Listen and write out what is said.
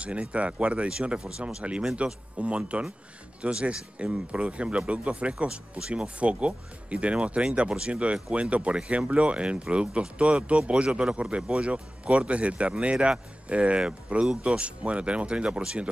En esta cuarta edición reforzamos alimentos un montón. Entonces, por ejemplo, productos frescos pusimos foco y tenemos 30% de descuento, por ejemplo, en productos, todo pollo, todos los cortes de pollo, cortes de ternera, productos, bueno, tenemos 30%.